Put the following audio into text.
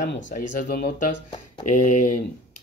Ahí esas dos notas.